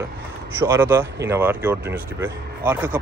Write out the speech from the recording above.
Şu arada yine var gördüğünüz gibi. Arka kapı.